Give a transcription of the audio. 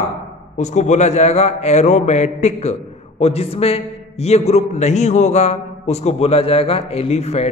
उसको बोला जाएगा एरोमेटिक, और जिसमें ये ग्रुप नहीं होगा उसको बोला जाएगा एलिफैटिक।